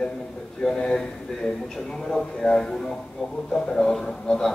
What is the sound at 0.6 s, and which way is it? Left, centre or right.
A man's voice, centre.